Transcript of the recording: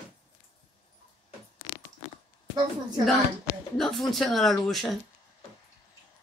Non funzionante. Non funziona la luce.